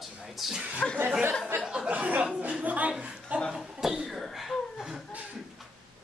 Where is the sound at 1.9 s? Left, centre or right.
Right.